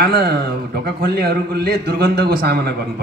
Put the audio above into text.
ढोका खोल्नेहरूले दुर्गन्धको सामना गर्नु।